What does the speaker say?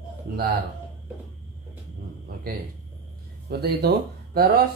Bentar. Oke. Seperti itu. Terus.